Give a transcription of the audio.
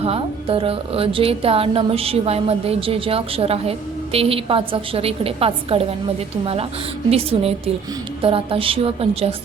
तर जे त्या नमशिवायमध्ये जे जे अक्षर आहेत तेही 5 अक्षर इकडे 5 कडव्यांमध्ये तुम्हाला दिसून येतील. तर आता शिवपंचाक्षरी.